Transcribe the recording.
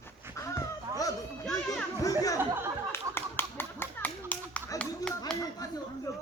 야, 너,